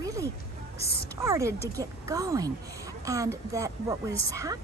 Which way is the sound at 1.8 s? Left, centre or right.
Centre.